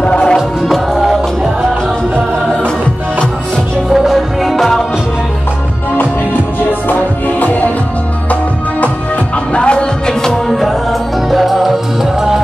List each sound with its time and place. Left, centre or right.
0.0 s music: left
3.9 s music: centre
6.9 s music: left
9.5 s music: left
10.3 s music: centre